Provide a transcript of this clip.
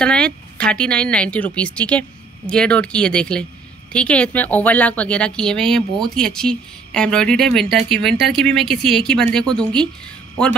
है 3990 रुपीज़, ठीक है। जे डॉट की ये देख लें, ठीक है। इसमें ओवरलॉक वगैरह किए हुए हैं, बहुत ही अच्छी एम्ब्रॉयडरी है। विंटर की भी मैं किसी एक ही बंदे को दूंगी। और।